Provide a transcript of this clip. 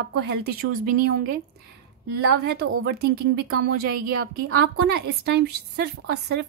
आपको health issues भी नहीं होंगे। लव है तो ओवर थिंकिंग भी कम हो जाएगी आपकी। आपको ना इस टाइम सिर्फ और सिर्फ।